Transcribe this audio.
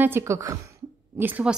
Знаете, как если у вас